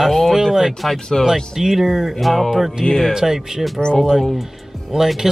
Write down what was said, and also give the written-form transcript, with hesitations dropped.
All different types of like theater, opera, theater type shit, bro. Vocal, like